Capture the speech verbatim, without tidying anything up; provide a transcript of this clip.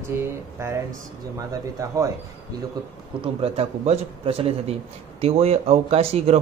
જે પેરેન્ટ્સ, જે માતા પિતા હોય, એ લોકો કુટુંબ પ્રથા ખૂબ જ પ્રચલિત હતી. તેઓએ અવકાશી ગ્રહો.